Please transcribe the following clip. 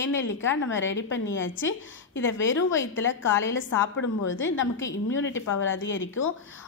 நெல்லிக்காய் நம்ம ரெடி பண்ணியாச்சு. இதை வெறும் வயிற்றுல காலையில் சாப்பிடும்போது நமக்கு இம்யூனிட்டி பவர் அதிகரிக்கும்.